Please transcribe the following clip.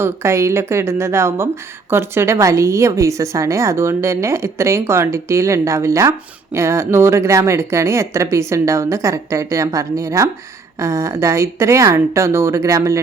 കയ്യിലൊക്കെ ഇടുന്നതാവുമ്പം കുറച്ചുകൂടെ വലിയ പീസസാണ്. അതുകൊണ്ട് തന്നെ ഇത്രയും ക്വാണ്ടിറ്റിയിൽ ഉണ്ടാവില്ല. 100 ഗ്രാം എടുക്കുകയാണെങ്കിൽ എത്ര പീസ് ഉണ്ടാവുമെന്ന് കറക്റ്റായിട്ട് ഞാൻ പറഞ്ഞുതരാം. അതാ ഇത്രയാണ് കേട്ടോ 100 ഗ്രാമിൽ.